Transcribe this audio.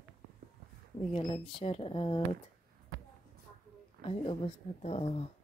Mega love shout out. Ay, ubos na to, oh.